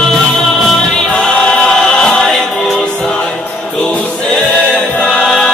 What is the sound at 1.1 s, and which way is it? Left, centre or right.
Choir, centre.